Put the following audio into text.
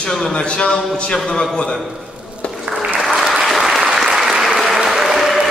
Началу учебного года.